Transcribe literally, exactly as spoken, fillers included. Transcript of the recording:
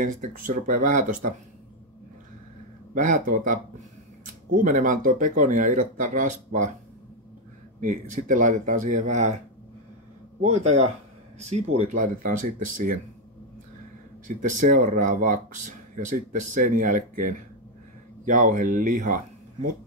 Sitten kun se rupeaa vähän tosta, vähän tuota kuumenemaan tuo pekoni ja irrottaa rasvaa, niin sitten laitetaan siihen vähän voita ja sipulit laitetaan sitten siihen sitten seuraavaksi ja sitten sen jälkeen jauheliha. Mutta